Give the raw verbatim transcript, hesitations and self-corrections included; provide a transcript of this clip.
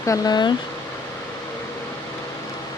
Colour.